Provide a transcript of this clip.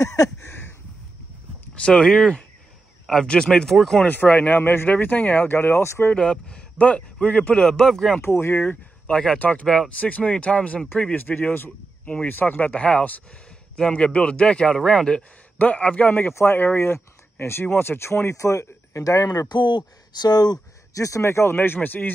So here, I've just made the four corners for right now, measured everything out, got it all squared up. But we're gonna put an above ground pool here, like I talked about 6 million times in previous videos when we was talking about the house. Then I'm gonna build a deck out around it. But I've gotta make a flat area, and she wants a 20-foot in diameter pool. So just to make all the measurements easier,